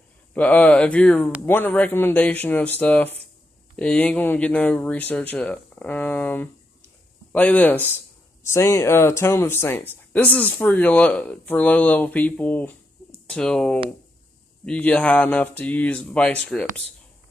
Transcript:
But if you want a recommendation of stuff, yeah, you ain't gonna get no research. Like this, Tome of Saints. This is for your low level people till you get high enough to use vice grips.